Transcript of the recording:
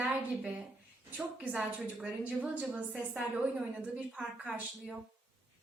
Gibi çok güzel çocukların cıvıl cıvıl seslerle oyun oynadığı bir park karşılıyor.